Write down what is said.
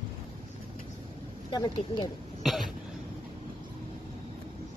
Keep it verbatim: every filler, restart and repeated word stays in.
ก็มันติดอยู่